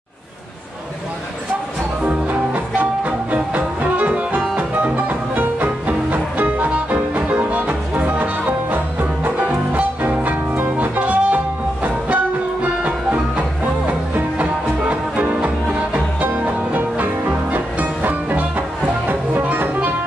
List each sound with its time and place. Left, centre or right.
2.0 s music: right
9.5 s music: right
13.8 s music: right